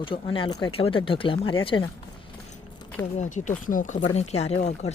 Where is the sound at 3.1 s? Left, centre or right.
Left.